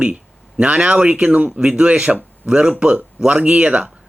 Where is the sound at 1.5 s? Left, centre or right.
Centre.